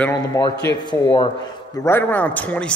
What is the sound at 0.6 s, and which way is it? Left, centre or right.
A man's voice, centre.